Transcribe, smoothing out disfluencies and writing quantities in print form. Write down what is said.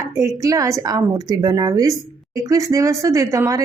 એકલા જ આ મૂર્તિ બનાવીશ. 21 દિવસ સુધી તમારે.